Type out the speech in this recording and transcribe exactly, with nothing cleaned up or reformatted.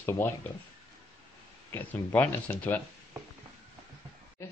The white glove. Get some brightness into it.